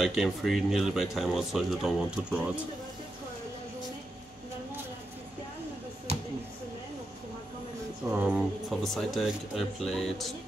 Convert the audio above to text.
Game 3 nearly by timeout, so you don't want to draw it. For the side deck, I played